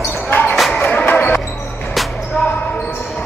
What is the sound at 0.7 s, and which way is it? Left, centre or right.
Music, left.